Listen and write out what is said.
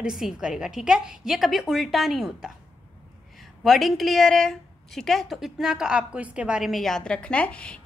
Receive करेगा, ठीक है। ये कभी उल्टा नहीं होता। वर्डिंग क्लियर है, ठीक है। तो इतना का आपको इसके बारे में याद रखना है।